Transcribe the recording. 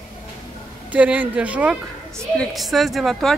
Teren de joc, se plictisesc de la toate.